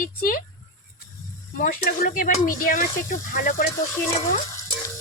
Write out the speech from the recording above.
দিচ্ছি। মশলাগুলোকে এবার মিডিয়াম আছে একটু ভালো করে কষিয়ে নেব।